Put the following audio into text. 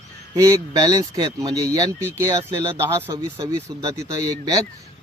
हे एक बॅलन्स खत म्हणजे NPK असलेलं 10-26-26 सुद्धा तिथं एक बॅग.